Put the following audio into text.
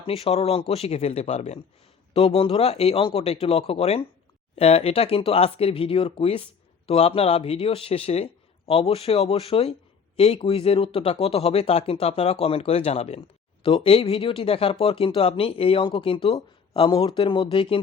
আপনি সরল অঙ্ক শিখে ফেলতে পারবেন। তো বন্ধুরা, এই অঙ্কটা একটু লক্ষ্য করেন। এটা কিন্তু আজকের ভিডিওর কুইজ। তো আপনারা ভিডিওর শেষে অবশ্যই অবশ্যই এই কুইজের উত্তরটা কত হবে তা কিন্তু আপনারা কমেন্ট করে জানাবেন। তো এই ভিডিওটি দেখার পর কিন্তু আপনি এই অঙ্ক কিন্তু মুহূর্তের মধ্যেই কিন্তু